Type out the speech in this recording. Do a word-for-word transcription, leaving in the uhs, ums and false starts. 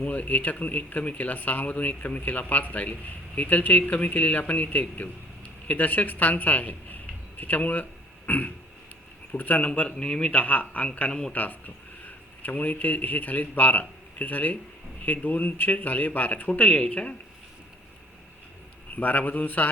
याच्यातून एक कमी केला, सहामधून एक कमी केला, पाच राहिले. इथलचे एक कमी केलेले आपण इथे एक देऊ. हे दशक स्थानचं आहे, त्याच्यामुळं पुढचा नंबर नेहमी दहा अंकानं मोठा असतो. त्याच्यामुळे इथे हे झाले बारा, हे झाले, हे दोनशे झाले बारा. छोटं लिहायचं. बारामधून सहा.